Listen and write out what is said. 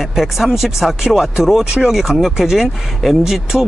134kW로 출력이 강력해진 MG2